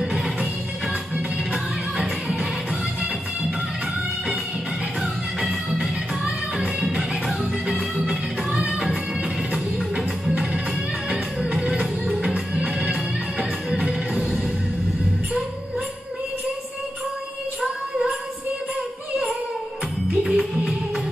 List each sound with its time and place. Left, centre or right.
1.5 s music: centre
5.0 s music: centre
8.5 s music: right
9.5 s music: centre
20.2 s music: centre